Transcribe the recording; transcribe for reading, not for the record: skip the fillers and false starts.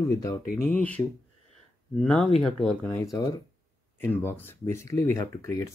Without any issue. Now we have to organize our inbox. Basically we have to create